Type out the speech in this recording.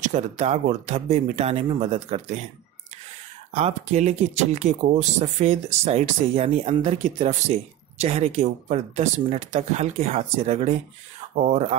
कर दाग और धब्बे मिटाने में मदद करते हैं। आप केले के छिलके को सफ़ेद साइड से यानी अंदर की तरफ से चेहरे के ऊपर 10 मिनट तक हल्के हाथ से रगड़ें और।